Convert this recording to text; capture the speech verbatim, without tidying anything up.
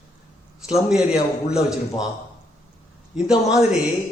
Slum ஏரியாவுக்குள்ளே வச்சுருப்பான். இந்த மாதிரி.